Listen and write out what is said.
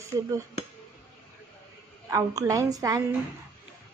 Outlines and.